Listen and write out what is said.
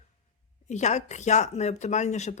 Як я найоптимальніше